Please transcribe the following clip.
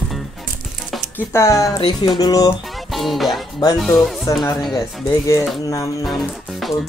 Kita review dulu ini dia bentuk senarnya guys, BG66.